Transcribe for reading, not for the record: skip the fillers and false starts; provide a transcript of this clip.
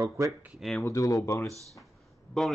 Real quick, and we'll do a little bonus.